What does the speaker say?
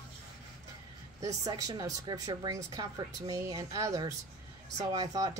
This section of scripture brings comfort to me and others, so I thought to